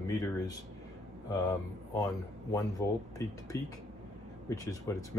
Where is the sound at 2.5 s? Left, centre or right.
Centre.